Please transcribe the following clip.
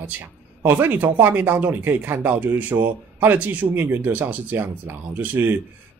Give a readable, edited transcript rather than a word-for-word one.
强。哦，所以你从画面当中你可以看到，就是说它的技术面原则上是这样子啦，哈，就是。